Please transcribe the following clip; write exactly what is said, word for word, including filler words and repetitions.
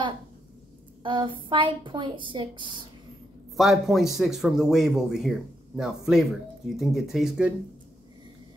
Uh, five point six. five point six from the wave over here. Now, flavor. Do you think it tastes good?